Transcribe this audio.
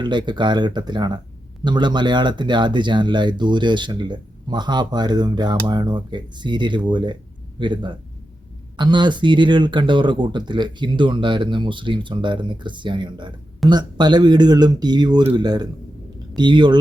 ക്കെ കാലഘട്ടത്തിലാണ് നമ്മുടെ മലയാളത്തിന്റെ ആദ്യ ചാനലായ ദൂരദർശനിൽ മഹാഭാരതവും രാമായണവും ഒക്കെ സീരിയൽ പോലെ വരുന്നത്. അന്ന് ആ സീരിയലുകൾ കണ്ടവരുടെ കൂട്ടത്തിൽ ഹിന്ദു ഉണ്ടായിരുന്നു, മുസ്ലിംസ് ഉണ്ടായിരുന്നു, ക്രിസ്ത്യാനി ഉണ്ടായിരുന്നു. അന്ന് പല വീടുകളിലും TV പോലും ഇല്ലായിരുന്നു. TV ഉള്ള.